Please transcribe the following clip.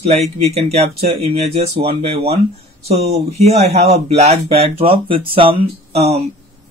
Like we can capture images one by one. So here I have a black backdrop with some